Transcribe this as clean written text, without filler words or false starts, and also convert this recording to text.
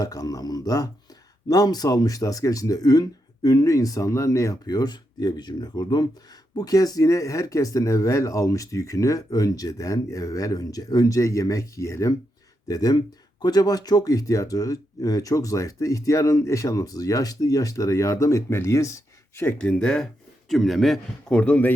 Anlamında. Nam salmıştı asker içinde ün, ünlü insanlar ne yapıyor diye bir cümle kurdum. Bu kez yine herkesten evvel almıştı yükünü. Önceden, evvel, önce. Önce yemek yiyelim dedim. Kocabaş çok ihtiyardı, çok zayıftı. İhtiyarın eş anlamsız yaşlı, yaşlara yardım etmeliyiz şeklinde cümlemi kurdum ve